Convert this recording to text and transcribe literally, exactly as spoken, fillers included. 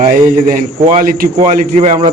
এই যে দেখেন কোয়ালিটি, কোয়ালিটি ভাই আমরা।